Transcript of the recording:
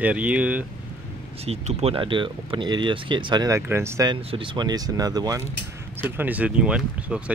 Area situ pun ada open area sikit. Sana lah grandstand. So this one is another one. So this one is a new one. So saya